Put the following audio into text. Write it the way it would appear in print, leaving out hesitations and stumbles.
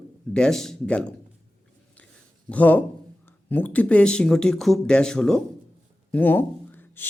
Dash গেল। ঘ, মুক্তি পেয়ে সিংহটি খুব ড্যাশ হলো। ঙ।